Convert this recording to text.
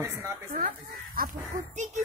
அப்ப குட்டிக்கு.